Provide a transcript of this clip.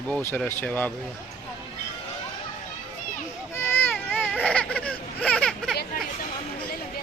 બહુ સરસ છે, વાહ ભાઈ વાહ.